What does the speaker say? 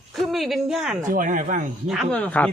คือมีวิญญาณอะ ที่ว่ายังไงฟัง ถามเพิ่น ครับ